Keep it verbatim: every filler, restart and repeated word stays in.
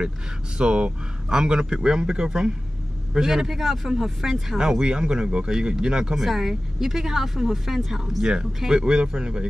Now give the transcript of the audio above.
So I'm gonna pick. Where I'm gonna pick her up from? Where's You're gonna pick her up from her friend's house. No, we. I'm gonna go. Cause you you're not coming. Sorry, you pick her up from her friend's house. Yeah. Okay. Wait, where the friend live?